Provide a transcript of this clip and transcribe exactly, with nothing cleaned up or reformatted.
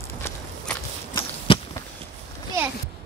Yeah.